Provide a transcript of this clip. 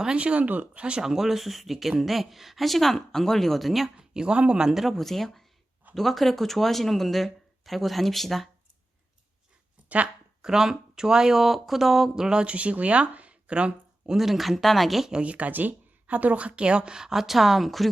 1시간도 사실 안 걸렸을 수도 있겠는데 1시간 안 걸리거든요. 이거 한번 만들어 보세요. 누가 크래커 좋아하시는 분들 달고 다닙시다. 자, 그럼 좋아요, 구독 눌러주시고요. 그럼 오늘은 간단하게 여기까지 하도록 할게요. 아참, 그리고.